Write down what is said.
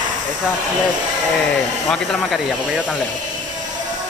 Esa LED, vamos a quitar la mascarilla porque ellos están lejos.